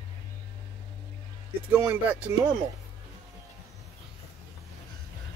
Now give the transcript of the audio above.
It's going back to normal.